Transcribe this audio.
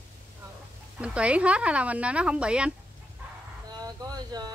Mình tuyển hết hay là mình nó không bị anh? Có.